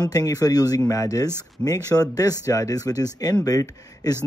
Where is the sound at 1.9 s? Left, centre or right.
Left.